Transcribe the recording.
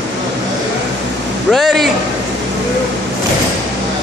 Ready.